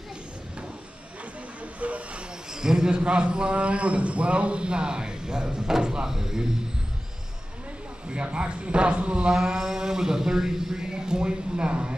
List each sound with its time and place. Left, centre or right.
1.6 s hiss: right
2.5 s a sound: centre
3.0 s a man's voice: right
8.1 s a man's voice: right